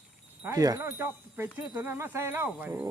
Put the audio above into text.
ไป เพีย เราเจาะไปซื้อตัวนั้นมาใส่เราบัดนี้